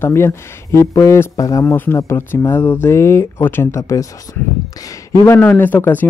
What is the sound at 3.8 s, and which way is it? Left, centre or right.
Speech, left.